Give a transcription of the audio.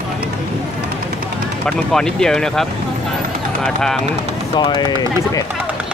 วัดมังกรนิดเดียวนะครับ มาทางซอย 21